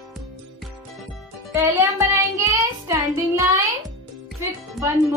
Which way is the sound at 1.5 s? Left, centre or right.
Centre.